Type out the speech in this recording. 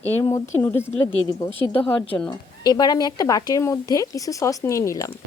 এর মধ্যে নুডলসগুলো দিয়ে দিব সিদ্ধ হওয়ার জন্য। এবার আমি একটা বাটির মধ্যে কিছু সস নিয়ে নিলাম।